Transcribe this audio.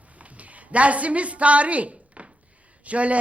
Dersimiz tarih. Şöyle.